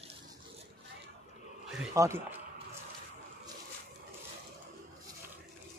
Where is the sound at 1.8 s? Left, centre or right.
Centre.